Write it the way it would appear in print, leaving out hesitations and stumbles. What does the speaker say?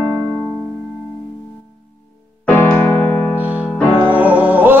Oh.